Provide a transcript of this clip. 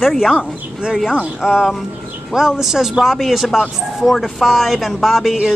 They're young. They're young. Well, this says Robbie is about 4 to 5 and Bobby